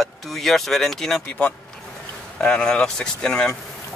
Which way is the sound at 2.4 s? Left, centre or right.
Centre.